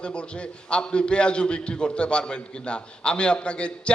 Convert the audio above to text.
বসে আপনি পেঁয়াজু বিক্রি করতে পারবেন কিনা। আমি আপনাকে।